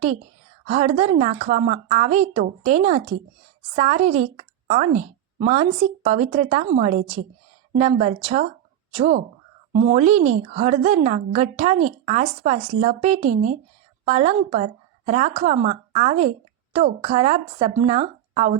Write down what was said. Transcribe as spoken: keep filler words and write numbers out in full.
હળદર નાખવામાં આવે તો તેનાથી શારીરિક અને માનસિક પવિત્રતા મળે છે. નંબર છ, જો મોલીને હળદરના ગઠ્ઠાની આસપાસ લપેટીને પલંગ પર રાખવામાં આવે તો ખરાબ સપના આવતા.